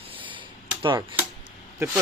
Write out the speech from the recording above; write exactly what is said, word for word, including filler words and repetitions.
Так, тепер.